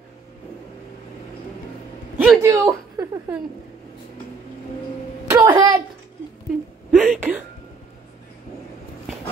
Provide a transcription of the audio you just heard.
You do! Go ahead!